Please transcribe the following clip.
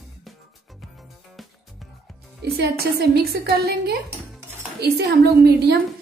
इसे अच्छे से मिक्स कर लेंगे। इसे हम लोग मीडियम